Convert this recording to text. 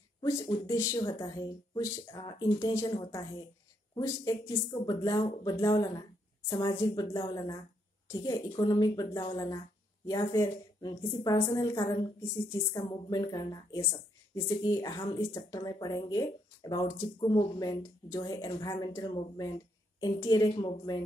कुछ उद्देश्य होता है, कुछ इंटेंशन होता है, कुछ एक चीज़ को बदलाव लाना, सामाजिक बदलाव लाना, ठीक है, इकोनॉमिक बदलाव लाना, या फिर किसी पर्सनल कारण किसी चीज़ का मूवमेंट करना, ये सब। जैसे कि हम इस चैप्टर में पढ़ेंगे अबाउट चिपको मूवमेंट, जो है environmental movement, anti arrack movement.